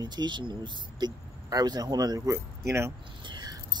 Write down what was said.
Orientation, I was in a whole other group, you know?